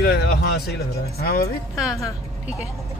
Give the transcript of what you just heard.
हाँ सही लग रहा है। हाँ भाभी? हाँ हाँ ठीक है।